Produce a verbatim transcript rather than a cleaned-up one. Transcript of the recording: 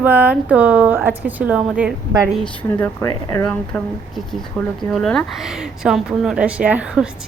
তো আজকে ছিল আমাদের বাড়ি সুন্দর করে রং টং কী কী হলো কি হলো না সম্পূর্ণটা শেয়ার করছি।